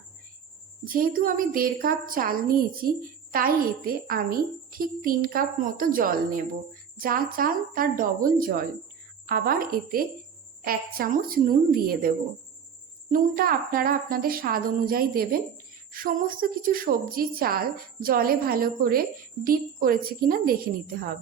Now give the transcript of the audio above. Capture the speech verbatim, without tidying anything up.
যেহেতু আমি দেড় কাপ চাল নিয়েছি, তাই এতে আমি ঠিক তিন কাপ মতো জল নেব। যা চাল তার ডবল জল। আবার এতে এক চামচ নুন দিয়ে দেব। নুনটা আপনারা আপনাদের স্বাদ অনুযায়ী দেবেন। সমস্ত কিছু সবজি চাল জলে ভালো করে ডিপ করেছে কিনা দেখে নিতে হবে।